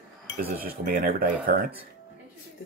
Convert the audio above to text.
Is this just going to be an everyday occurrence?